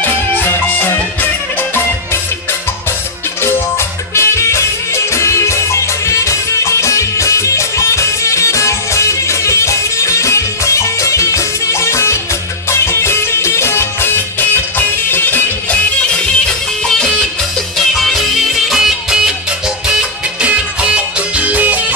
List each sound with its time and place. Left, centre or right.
0.0 s music: left
4.1 s music: left
17.7 s music: centre